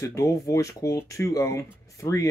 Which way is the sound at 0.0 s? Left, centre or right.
Centre.